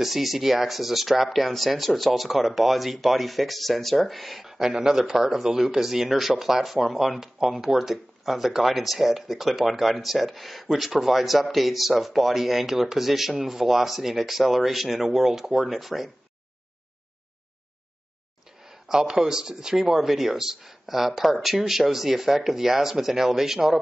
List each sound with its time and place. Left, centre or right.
0.0 s speech: centre
18.7 s speech: centre